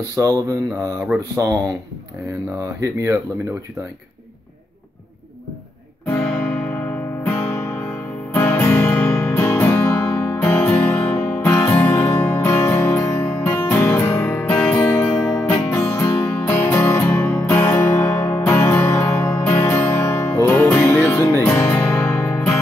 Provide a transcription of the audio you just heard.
Sullivan. I wrote a song, and hit me up. Let me know what you think. Oh, he lives in me.